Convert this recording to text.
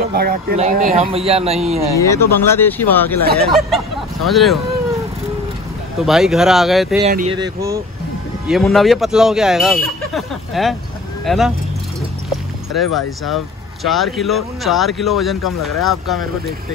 भगा के नहीं नहीं, हम भैया नहीं है, ये तो बांग्लादेश की भगा के लाया है, समझ रहे हो। तो भाई घर आ गए थे एंड ये देखो, ये मुन्ना भैया पतला हो के आएगा अब, है ना? अरे भाई साहब 4 किलो वजन कम लग रहा है आपका मेरे को देखते।